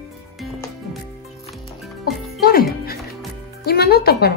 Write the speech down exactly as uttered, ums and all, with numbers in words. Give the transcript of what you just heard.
あ、誰？今乗ったから。